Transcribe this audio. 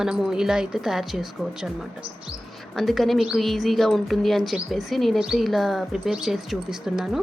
మనము ఇలా అయితే తయారు చేసుకోవచ్చు అనమాట. అందుకనే మీకు ఈజీగా ఉంటుంది అని చెప్పేసి నేనైతే ఇలా ప్రిపేర్ చేసి చూపిస్తున్నాను.